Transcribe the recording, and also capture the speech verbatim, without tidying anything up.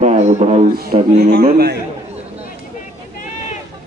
বলটা নিয়ে নিলেন।